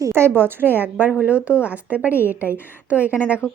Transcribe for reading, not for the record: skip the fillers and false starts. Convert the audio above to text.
তাই বছরে একবার হলেও তো আসতে পারি এটাই। তো এখানে দেখো।